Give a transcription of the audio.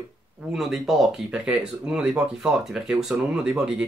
Uno dei pochi, perché uno dei pochi forti, perché sono uno dei pochi che